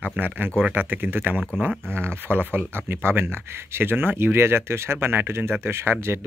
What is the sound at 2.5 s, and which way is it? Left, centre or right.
Speech, right.